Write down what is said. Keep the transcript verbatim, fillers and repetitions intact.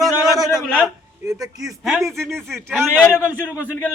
দেওয়া লাগবে রেগুলার? এটা কিস্তি হ্যাঁ? নিছি নিছি। আপনি এরকম শুরু করছেন।